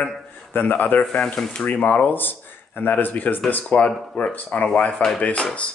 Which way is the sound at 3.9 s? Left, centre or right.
Centre.